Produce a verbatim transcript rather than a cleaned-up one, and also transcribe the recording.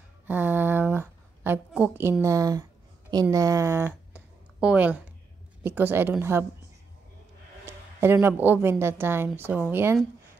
Uh, I cook in uh, in uh, oil because I don't have I don't have oven that time. So, yan.